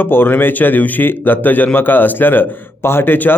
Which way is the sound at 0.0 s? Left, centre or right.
Left.